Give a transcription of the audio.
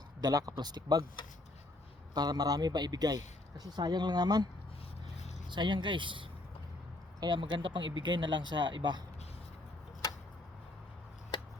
Dala ka plastic bag para marami ba ibigay. Kasi sayang lang naman. Sayang guys. Kaya maganda pang ibigay na lang sa iba.